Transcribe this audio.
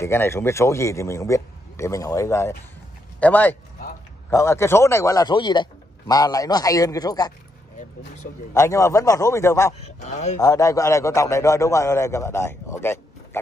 Thì cái này không biết số gì thì mình không biết, để mình hỏi coi. Em ơi, không, cái số này gọi là số gì đây mà lại nó hay hơn cái số khác? Em cũng biết số gì. À, nhưng mà vẫn vào số bình thường phải không? À, đây có cọc này rồi, đúng rồi, đây các bạn đây, ok.